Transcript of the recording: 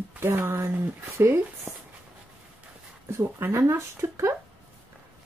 Dann Filz, so Ananasstücke.